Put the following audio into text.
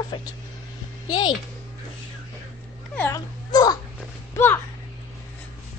Perfect. Yay.